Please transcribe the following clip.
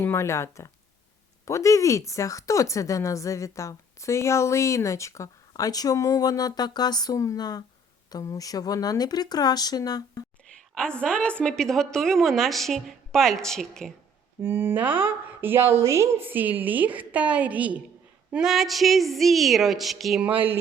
Малята. Подивіться, хто це до нас завітав? Це ялиночка. А чому вона така сумна? Тому що вона не прикрашена. А зараз ми підготуємо наші пальчики. На ялинці ліхтарі, наче зірочки малі.